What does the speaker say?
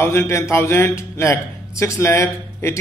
Thousand, 10,000, lakh, 6 lakh.